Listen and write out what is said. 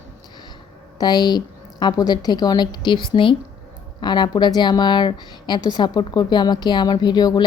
তাই আপুদের থেকে অনেক টিপস নেই। আর আপুরা যে আমার এত সাপোর্ট করবে, আমাকে আমার ভিডিওগুলো।